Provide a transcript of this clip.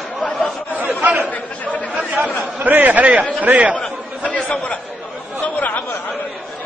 ريح ريح ريح. خليه يصوره، صوره عمر.